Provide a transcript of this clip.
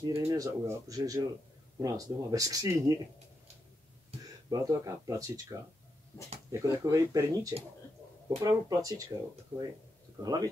Mě zaujal, protože žil u nás doma ve skříni. Byla to taková placička, jako takový perníček. Opravdu placička, jo, taková.